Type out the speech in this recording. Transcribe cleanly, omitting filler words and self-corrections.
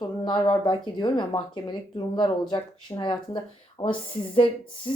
Sorunlar var. Belki diyorum ya mahkemelik durumlar olacak kişinin hayatında. Ama siz